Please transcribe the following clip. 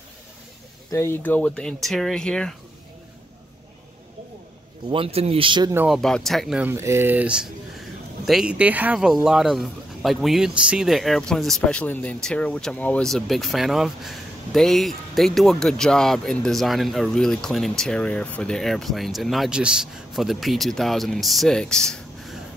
There you go with the interior here. One thing you should know about Tecnam is they have a lot of, like, when you see their airplanes, especially in the interior, which I'm always a big fan of, they do a good job in designing a really clean interior for their airplanes, and not just for the P2006.